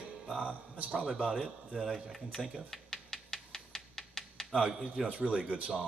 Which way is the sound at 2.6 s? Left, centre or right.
Centre.